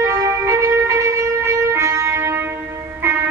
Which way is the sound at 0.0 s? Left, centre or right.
Right.